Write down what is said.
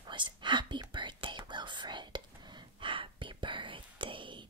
Was Happy Birthday, Wilfred. Happy birthday.